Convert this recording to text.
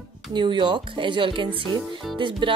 New York, as you all can see. This bra.